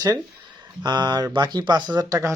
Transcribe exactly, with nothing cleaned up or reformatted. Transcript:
আর বাকি পাঁচ হাজার টাকা।